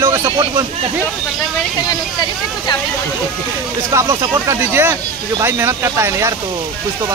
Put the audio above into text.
लोगों का सपोर्ट, इसको आप लोग सपोर्ट कर दीजिए, क्योंकि भाई मेहनत करता है ना यार, तो कुछ तो।